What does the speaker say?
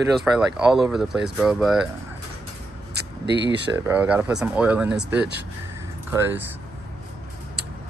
Video's probably like all over the place, bro, but DE shit, bro. Gotta put some oil in this bitch, cause